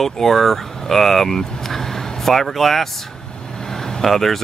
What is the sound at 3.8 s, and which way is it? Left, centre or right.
Vehicle, centre.